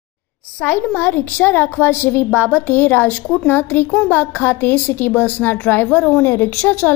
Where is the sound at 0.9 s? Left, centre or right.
Left.